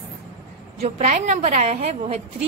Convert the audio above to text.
जो prime number आया है वो है 3।